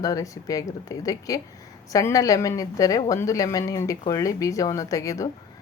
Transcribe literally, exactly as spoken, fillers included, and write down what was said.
ರೆಸಿಪಿಯಾಗಿರುತ್ತೆ. ಇದಕ್ಕೆ ಸಣ್ಣ ಲೆಮನ್ ಇದ್ದರೆ ಒಂದು ಲೆಮನ್ ಹಿಂಡಿಕೊಳ್ಳಿ, ಬೀಜವನ್ನು ತೆಗೆದು.